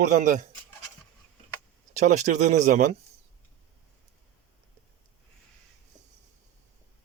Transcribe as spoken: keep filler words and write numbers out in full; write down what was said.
Buradan da çalıştırdığınız zaman.